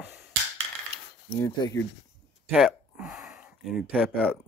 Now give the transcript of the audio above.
You take your tap and you tap out.